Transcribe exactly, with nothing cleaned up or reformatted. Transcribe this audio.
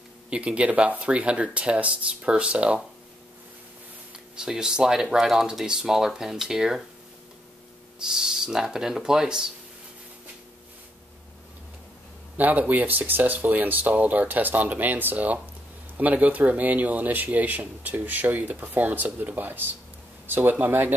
You can get about three hundred tests per cell. So you slide it right onto these smaller pins here, snap it into place. Now that we have successfully installed our test on demand cell, I'm going to go through a manual initiation to show you the performance of the device. So with my magnetic